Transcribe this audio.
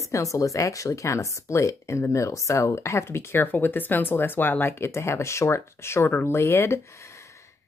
This pencil is actually kind of split in the middle, so I have to be careful with this pencil. That's why I like it to have a shorter lead.